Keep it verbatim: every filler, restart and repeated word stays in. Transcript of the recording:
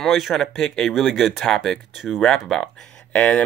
I'm always trying to pick a really good topic to rap about. And I